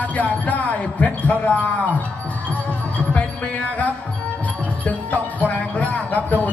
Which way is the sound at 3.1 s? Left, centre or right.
Left.